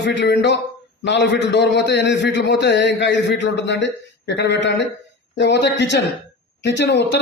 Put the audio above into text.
ఫీట్లు విండో, 4 ఫీట్లు డోర్ పోతే 8 ఫీట్లు పోతే ఇంకా 5 ఫీట్లు ఉంటుందండి. ఇక్కడ పెట్టండి. ఇక పోతే కిచెన్ ఉత్తర.